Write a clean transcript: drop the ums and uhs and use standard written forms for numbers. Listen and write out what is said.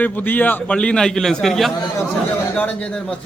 പുതിയ പള്ളിയിൽ നിന്നായിരിക്കില്ലേ നിസ്കരിക്കുക? ഉദ്ഘാടനം ചെയ്യുന്ന ഒരു.